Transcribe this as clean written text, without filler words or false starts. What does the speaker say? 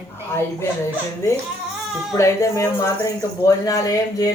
అయిపోయింది. ఇప్పుడైతే మేము మాత్రం ఇంకా భోజనాలు ఏం చేయలేదు.